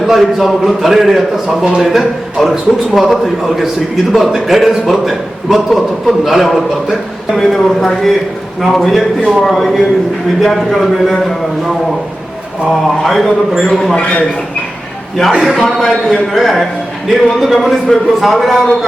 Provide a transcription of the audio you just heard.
ಎಲ್ಲ ಎಕ್ಸಾಮ್ಗಳು ತಡೆ ಹಿಡಿಯುವಂಥ ಸಂಭಾವನೆ ಇದೆ. ಅವ್ರಿಗೆ ಸೂಕ್ಷ್ಮವಾದ ಅವ್ರಿಗೆ ಇದು ಬರುತ್ತೆ, ಗೈಡೆನ್ಸ್ ಬರುತ್ತೆ. ಇವತ್ತು ಅಥವಾ ನಾಳೆ ಒಳಗೆ ಬರುತ್ತೆ. ಮೇಲೆ ಹೊರತಾಗಿ ನಾವು ವೈಯಕ್ತಿಕವಾಗಿ ವಿದ್ಯಾರ್ಥಿಗಳ ಮೇಲೆ ನಾವು ಆಯುಧವನ್ನು ಪ್ರಯೋಗ ಮಾಡ್ತಾ ಇಲ್ಲ. ಯಾಕೆ ಮಾಡ್ತಾ ಇದ್ವಿ ಅಂದ್ರೆ, ನೀವು ಒಂದು ಗಮನಿಸಬೇಕು, ಸಾವಿರಾರು.